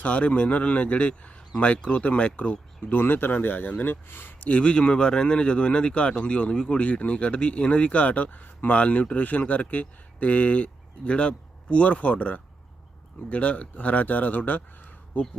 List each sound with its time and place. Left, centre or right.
0.0 s speech: left
2.9 s speech: left
3.8 s speech: left
4.4 s speech: left